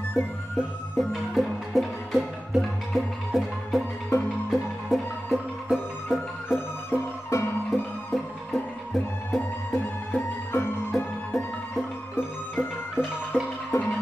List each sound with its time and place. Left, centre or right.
1.0 s music: centre
4.1 s music: left
4.5 s music: centre
6.9 s music: left
7.7 s music: centre
9.8 s music: left